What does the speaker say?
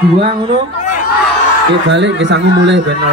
Dua ngono. Nggih balik nggih sangu mulih ben.